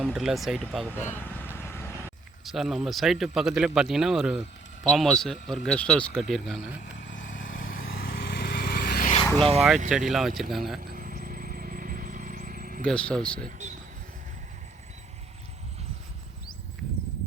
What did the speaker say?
கிலோமீட்டரில் சைட்டு பார்க்க போகிறோம் சார். நம்ம சைட்டு பக்கத்துலேயே பார்த்தீங்கன்னா ஒரு ஃபார்ம் ஹவுஸு, ஒரு கெஸ்ட் ஹவுஸ் கட்டியிருக்காங்க. ஃபுல்லாக வாழைச்செடியெலாம் வச்சுருக்காங்க. Guest house.